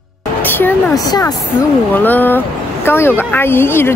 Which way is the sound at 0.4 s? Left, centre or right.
Centre.